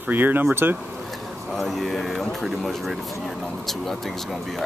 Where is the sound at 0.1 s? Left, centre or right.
Right.